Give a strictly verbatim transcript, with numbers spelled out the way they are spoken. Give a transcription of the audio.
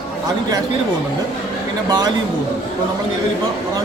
ആദ്യം കാശ്മീർ പോകുന്നുണ്ട്, പിന്നെ ബാലിയും പോകുന്നുണ്ട്. ഇപ്പോൾ നമ്മൾ നിലവിലിപ്പോൾ അതാണ്.